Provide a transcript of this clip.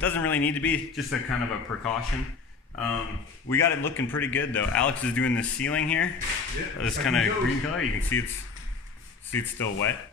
Doesn't really need to be, just a kind of a precaution. We got it looking pretty good though. Alex is doing the ceiling here. Yeah, this kind of green color. You can see it's still wet.